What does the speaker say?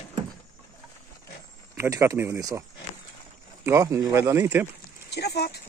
Vai de cá também, Vanessa, ó. Ó, não vai dar nem tempo. Tira a foto.